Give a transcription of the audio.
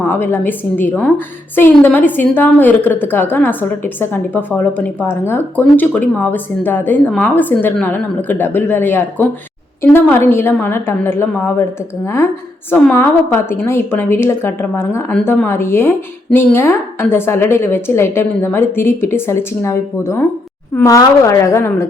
மாவு எல்லாமே சிந்திரும். ஸோ இந்த மாதிரி சிந்தாமல் இருக்கிறதுக்காக நான் சொல்கிற டிப்ஸை கண்டிப்பாக ஃபாலோ பண்ணி பாருங்கள். கொஞ்சம் கூடி மாவு சிந்தாது. இந்த மாவு சிந்துறதுனால நம்மளுக்கு டபுள் வேலையாக இருக்கும். இந்த மாதிரி நீளமான டம்ளரில் மாவு எடுத்துக்கோங்க. ஸோ மாவை பார்த்தீங்கன்னா இப்போ நான் வெளியில் காட்டுற பாருங்க, அந்த மாதிரியே நீங்கள் அந்த சல்லடையில் வச்சு லைட்டாக இந்த மாதிரி திருப்பிட்டு சலிச்சிங்கனாவே போதும். மாவு அழகாக நம்மளுக்கு.